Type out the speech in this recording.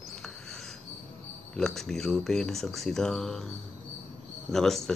Lakshmi Rupena Sangsita. Namaste.